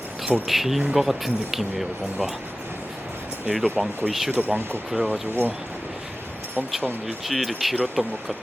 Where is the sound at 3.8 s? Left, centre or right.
Centre.